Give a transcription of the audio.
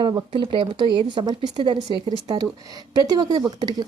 తమ భక్తులు ప్రేమతో ఏది సమర్పిస్తే దాన్ని స్వీకరిస్తారు. ప్రతి ఒక్కరి భక్తుడికి.